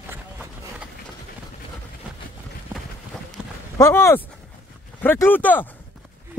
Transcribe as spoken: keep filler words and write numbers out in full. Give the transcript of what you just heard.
¡Vamos! ¡Recluta!